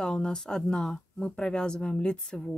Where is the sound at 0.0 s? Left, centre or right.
Left.